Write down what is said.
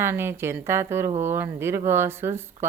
चिंतातूर होऊन दीर्घ.